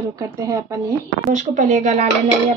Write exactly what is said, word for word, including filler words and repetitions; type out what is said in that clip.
शुरू करते हैं अपन ये गोश्त को पहले गला लेना है।